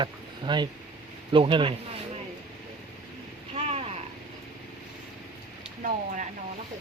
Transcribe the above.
ให้ ลงให้เลย ไม่ไม่ ถ้า นอนะนอละ